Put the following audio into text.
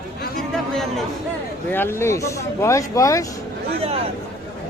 42। বয়স বয়স?